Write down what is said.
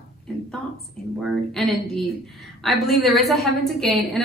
In thoughts, in word, and in deed. I believe there is a heaven to gain and